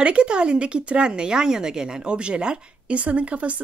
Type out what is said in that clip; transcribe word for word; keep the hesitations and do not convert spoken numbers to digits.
Hareket halindeki trenle yan yana gelen objeler insanın kafasını